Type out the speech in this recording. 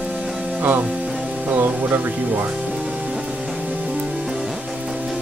Hello, whatever you are.